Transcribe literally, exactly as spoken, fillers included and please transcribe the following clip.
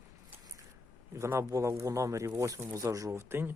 Вона була в номері восьмому за жовтень.